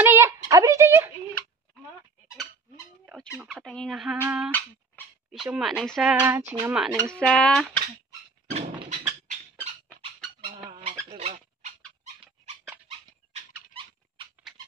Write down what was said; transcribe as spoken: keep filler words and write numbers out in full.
Ya, abri jaya. Oh, cuma katanya ha. Bisong mak nangsa, cinga mak nangsa.